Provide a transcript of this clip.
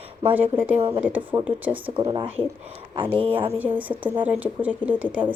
माझ्याकडे देवामध्ये तर फोटोच जास्त करून आहेत. आणि आम्ही ज्यावेळेस सत्यनारायणची पूजा केली होती त्यावेळेस.